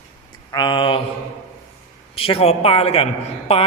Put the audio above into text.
ใช้คำว่าป้ายแล้วกันป้าย